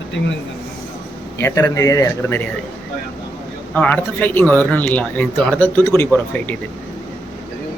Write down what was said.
ஏற்றுறது தெரியாது, இறக்குறது தெரியாது. அவன் அடுத்த ஃப்ளைட் இங்கே வரணும் இல்லைங்களா? அடுத்த தூத்துக்குடி போகிற ஃப்ளைட் இது.